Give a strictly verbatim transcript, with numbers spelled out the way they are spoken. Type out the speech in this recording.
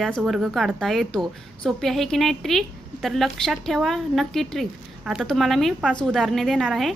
वर्ग काढता येतो. सोपी आहे की नाही ट्रिक? तर लक्षात ठेवा नक्की ट्रिक. आता तुम्हाला मी पाच उदाहरणे देणार आहे.